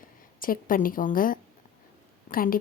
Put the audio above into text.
Check பண்ணிக்கோங்க. கண்டிப்பாக.